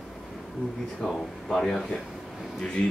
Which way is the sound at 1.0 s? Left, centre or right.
Centre.